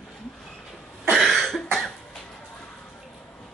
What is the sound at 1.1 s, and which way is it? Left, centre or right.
Cough, centre.